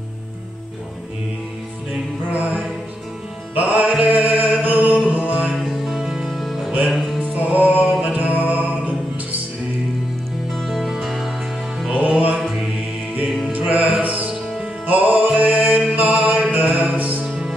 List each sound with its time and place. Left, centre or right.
2.3 s music: right
5.7 s music: centre
7.2 s music: right
10.5 s music: centre
11.9 s music: right
13.5 s music: right
17.2 s music: centre